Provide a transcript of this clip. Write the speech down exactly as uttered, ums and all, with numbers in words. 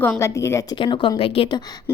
গঙ্গার দিকে যাচ্ছি কেন, গঙ্গায় গিয়ে তো।